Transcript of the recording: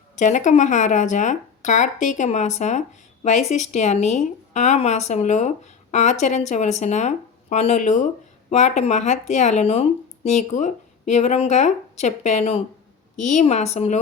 జనక మహారాజా, కార్తీక మాస వైశిష్ట్యాన్ని, ఆ మాసంలో ఆచరించవలసిన పనులు, వాటి మహత్యాలను నీకు వివరంగా చెప్పాను. ఈ మాసంలో.